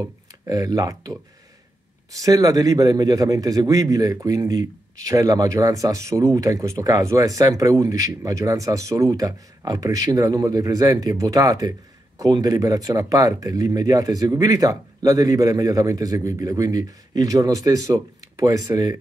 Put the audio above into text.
l'atto. Se la delibera è immediatamente eseguibile, quindi c'è la maggioranza assoluta in questo caso, è sempre 11, maggioranza assoluta a prescindere dal numero dei presenti, e votate con deliberazione a parte l'immediata eseguibilità, la delibera è immediatamente eseguibile, quindi il giorno stesso può essere